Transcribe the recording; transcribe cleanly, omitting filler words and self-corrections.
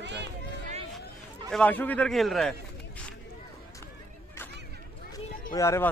ए वाशु किधर खेल रहा है? वो यार।